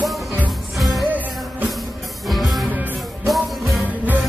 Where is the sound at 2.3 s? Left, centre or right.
Centre.